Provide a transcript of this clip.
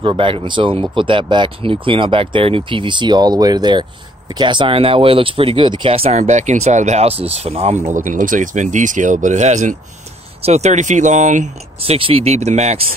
Grow back up and so on. We'll put that back. New clean out back there. New PVC all the way to there. The cast iron that way looks pretty good. The cast iron back inside of the house is phenomenal looking. It looks like it's been descaled, but it hasn't. So 30 feet long, 6 feet deep at the max.